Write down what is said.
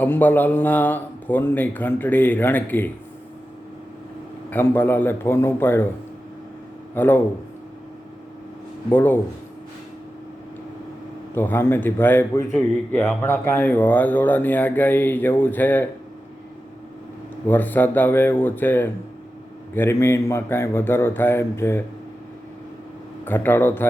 અંબાલાલના ફોનની ઘંટડી રણકી. અંબાલાલે ફોન ઉપાડ્યો, હલો, બોલો. તો સામેથી ભાઈએ પૂછ્યું કે હમણાં કાંઈ વાવાઝોડાની આગાહી જેવું છે, વરસાદ આવે એવો છે, ગરમીમાં કાંઈ વધારો થાય એમ છે, ઘટાડો થાય?